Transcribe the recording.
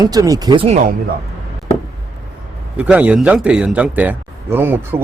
장점이 계속 나옵니다. 그냥 연장대, 연장대. 요런 걸 풀고.